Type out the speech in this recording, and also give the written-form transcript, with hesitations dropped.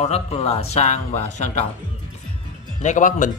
Rất là sang và sang trọng. Nếu các bác mình.